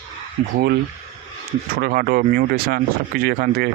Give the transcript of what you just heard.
ভুল, ছোটোখাটো মিউটেশান সব কিছু এখান থেকে।